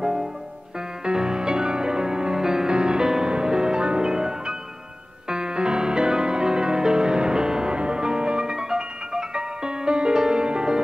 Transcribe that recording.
(no speech)